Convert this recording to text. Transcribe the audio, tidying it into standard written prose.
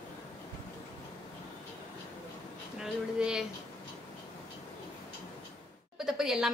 நல்லா விடுதே. தப்பு தப்பு எல்லாமே.